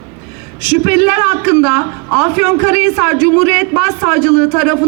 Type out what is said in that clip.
Şüpheliler hakkında Afyonkarahisar Cumhuriyet Başsavcılığı tarafından